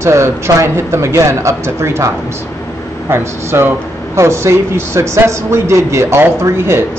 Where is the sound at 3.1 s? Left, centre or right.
Right.